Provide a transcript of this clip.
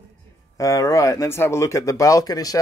All right, let's have a look at the balcony, shall